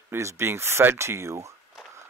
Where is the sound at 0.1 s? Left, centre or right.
Right.